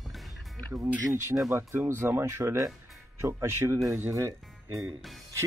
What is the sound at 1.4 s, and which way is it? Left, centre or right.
Speech, right.